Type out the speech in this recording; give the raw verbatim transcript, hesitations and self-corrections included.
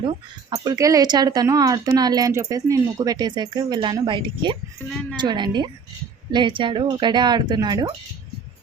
అప్పటికే లేచాడు తను, ఆడుతున్నాడులే అని చెప్పేసి నేను ముగ్గు పెట్టేసాక వెళ్ళాను బయటికి. చూడండి, లేచాడు, ఒకడే ఆడుతున్నాడు.